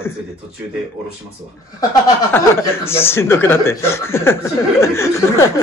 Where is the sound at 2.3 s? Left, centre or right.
Centre.